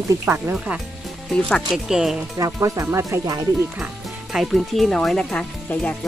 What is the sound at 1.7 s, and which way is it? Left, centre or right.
Speech, centre.